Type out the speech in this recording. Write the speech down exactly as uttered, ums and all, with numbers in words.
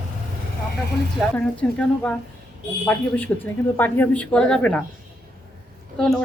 আমরা বলেছি টাঙাচ্ছেন কেন বা পার্টি অফিস করছেন, কিন্তু পার্টি অফিস করা যাবে না। তখন।